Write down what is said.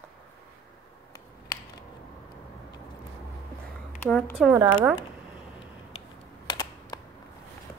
Un attimo, raga.